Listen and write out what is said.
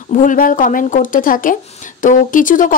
ভুলভাল কমেন্ট করতে থাকে। তো কিছু তো।